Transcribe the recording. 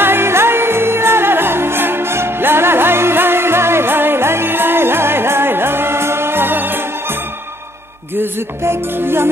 Lay lay la la la la la lay lay lay lay lay lay lay lay. Gözü pek yanık.